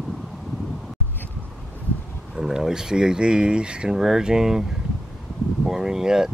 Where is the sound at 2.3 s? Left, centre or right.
Centre.